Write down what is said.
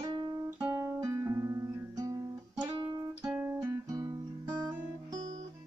(no speech)